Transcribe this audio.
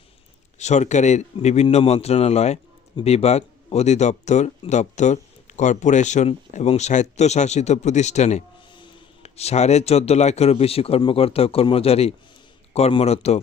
সরকারের বিভিন্ন মন্ত্রণালয়, বিভাগ, অধিদপ্তর, দপ্তর, কর্পোরেশন এবং স্বায়ত্তশাসিত প্রতিষ্ঠানে 14.5 লাখেরও বেশি কর্মকর্তা ও কর্মচারী কর্মরত।